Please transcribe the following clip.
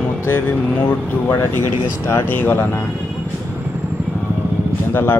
ମତେ ବି ମୁଡ୍ ଦୁଖବାଟା ଟିକେ ଟିକେ ଷ୍ଟାର୍ଟ ହେଇଗଲା ନା। ଆଉ ଯେନ୍ତା।